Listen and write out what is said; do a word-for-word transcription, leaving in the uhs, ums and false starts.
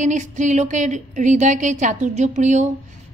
তিনি স্ত্রীলোকের হৃদয়কে চাতুর্যপ্রিয়।